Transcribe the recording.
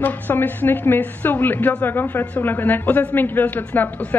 Något som är snyggt med solglasögon för att solen skiner. Och sen sminkar vi oss lite snabbt och sen